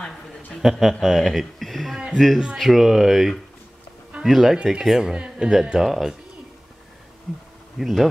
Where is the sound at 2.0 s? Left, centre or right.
Centre.